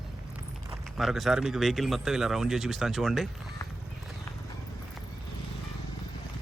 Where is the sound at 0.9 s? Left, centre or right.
Centre.